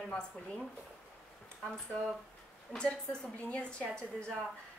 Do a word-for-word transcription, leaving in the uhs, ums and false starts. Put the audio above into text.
Masculin. Am să încerc să subliniez ceea ce deja